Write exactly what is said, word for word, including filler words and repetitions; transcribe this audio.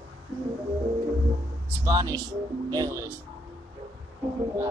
Spanish, English.